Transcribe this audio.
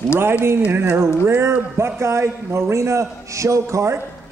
Riding in her rare Buckeye Norina show cart.